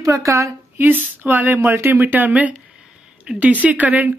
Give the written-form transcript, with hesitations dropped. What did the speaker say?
प्रकार इस वाले मल्टीमीटर में डीसी करंट।